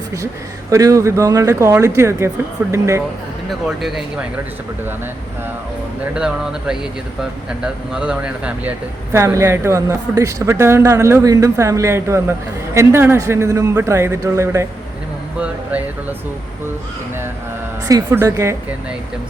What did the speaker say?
Fish ഒരു വിഭവങ്ങളുടെ quality ഒക്കെ, ഫുഡിന്റെ. ഫുഡിന്റെ ക്വാളിറ്റിയൊക്കെ എനിക്ക് ഭയങ്കരമായിട്ട് ഇഷ്ടപ്പെട്ടു. കാരണം ഒന്ന് രണ്ട് തവണ വന്ന് ട്രൈ ചെയ്ത് ഇപ്പം മൂന്നാമത്തെ തവണയാണ് ഫാമിലിയായിട്ട്. ഫാമിലി ആയിട്ട് വന്ന. ഫുഡ് ഇഷ്ടപ്പെട്ടതുകൊണ്ടാണല്ലോ വീണ്ടും ഫാമിലി ആയിട്ട് വന്നത്. എന്താണ് അശ്വിൻ ഇതിനു മുമ്പ് ട്രൈ ചെയ്തിട്ടുള്ളത് ഇവിടെ? ഇതിന് മുമ്പ് ട്രൈ ചെയ്തിട്ടുള്ള സൂപ്പ്, പിന്നെ സീ ഫുഡൊക്കെ. Chicken items.